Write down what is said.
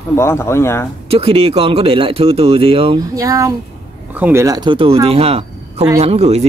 Nó bỏ điện thoại ở nhà. Trước khi đi con có để lại thư từ gì không? Dạ không. Không để lại thư từ gì ha? Không nhắn gửi gì.